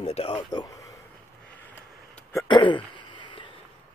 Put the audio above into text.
In the dark though.